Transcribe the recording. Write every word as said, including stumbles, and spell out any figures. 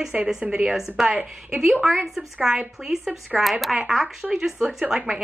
Say this in videos, but if you aren't subscribed, please subscribe. I actually just looked at like my